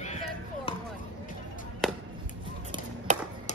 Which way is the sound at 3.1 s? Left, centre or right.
Right.